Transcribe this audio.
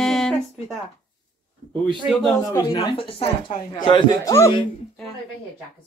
Impressed with that. But we still don't know his name. At the same time. So is it Jean? Over here, Jack, as